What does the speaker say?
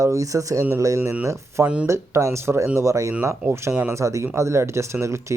Services എന്നുള്ളതിൽ നിന്ന് fund transfer എന്ന് പറയുന്ന ഓപ്ഷൻ കാണാൻ സാധിക്കും. അതിലായിട്ട് ജസ്റ്റ് ഒന്ന് ക്ലിക്ക്.